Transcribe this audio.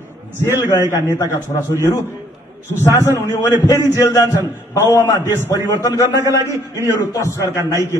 Jail गएका नेताका छोराछोरीहरू सुशासन हुने हो भने फेरि जेल जान्छन्। बाबुआमा देश परिवर्तन गर्नका लागि यिनीहरू तस्करका नाइके।